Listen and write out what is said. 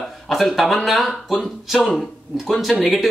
అసలు తమన్నా కొంచెం కొంచెం నెగటివ్.